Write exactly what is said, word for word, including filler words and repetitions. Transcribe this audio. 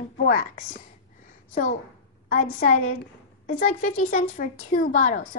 Borax. So I decided it's like fifty cents for two bottles. So